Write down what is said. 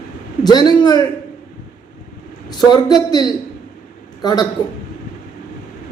ജനങ്ങൾ സ്വർഗത്തിൽ കടക്കും.